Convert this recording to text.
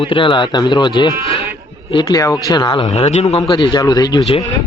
ઉતરેલા હતા મિત્રો, જે એટલી આવક છે ને હાલ હરાજીનું કામકાજ ચાલુ થઈ ગયું છે.